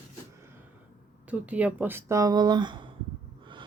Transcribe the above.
Тут я поставила.